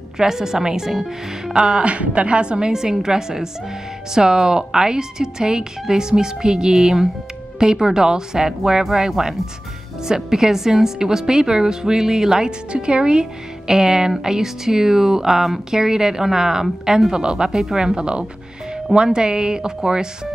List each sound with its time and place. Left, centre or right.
0.2 s a woman's voice: centre
1.8 s a woman's voice: right